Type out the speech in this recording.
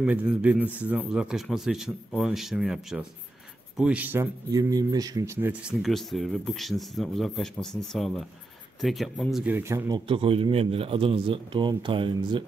Sevmediğiniz birinin sizden uzaklaşması için olan işlemi yapacağız. Bu işlem 20-25 gün içinde etkisini gösterir ve bu kişinin sizden uzaklaşmasını sağlar. Tek yapmanız gereken nokta koyduğum yerlere adınızı, doğum tarihinizi,